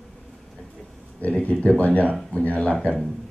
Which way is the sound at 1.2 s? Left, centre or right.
Left.